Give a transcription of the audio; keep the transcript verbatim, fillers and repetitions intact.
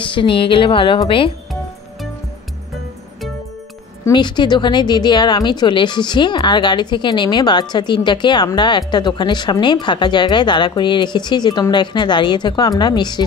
নিয়ে গেলে ভালো হবে। মিষ্টি দোকানে দিদি আর আমি চলে এসেছি। আর গাড়ি থেকে নেমে বাচ্চা তিনটাকে আমরা একটা দোকানের সামনে ফাঁকা জায়গায় দাঁড়া করিয়ে রেখেছি যে তোমরা এখানে দাঁড়িয়ে থাকো, আমরা মিষ্টি।